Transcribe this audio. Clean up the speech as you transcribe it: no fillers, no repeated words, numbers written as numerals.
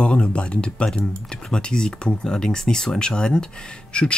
Vorne bei den Diplomatiesiegpunkten allerdings nicht so entscheidend.